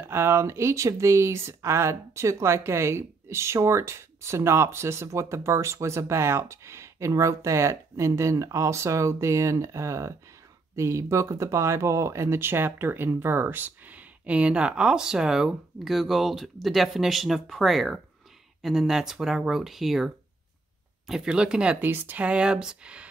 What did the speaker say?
On each of these, I took like a short synopsis of what the verse was about and wrote that, and then also the book of the Bible and the chapter and verse. And I also Googled the definition of prayer, and then that's what I wrote here. If you're looking at these tabs,